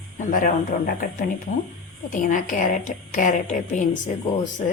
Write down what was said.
நம்ம ரவுண்ட் ரவுண்டாக கட் பண்ணிப்போம். பார்த்திங்கன்னா கேரட்டு, பீன்ஸு, கோஸு.